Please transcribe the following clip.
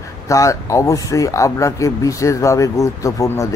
তা অবশ্যই আপনাকে বিশেষভাবে গুরুত্বপূর্ণ।